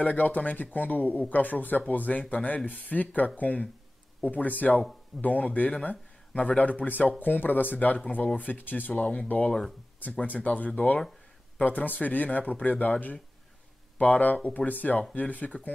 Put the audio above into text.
É legal também que quando o cachorro se aposenta, né, ele fica com o policial dono dele, né? Na verdade, o policial compra da cidade por um valor fictício lá, $1, 50 centavos de dólar, para transferir, né, a propriedade para o policial. E ele fica com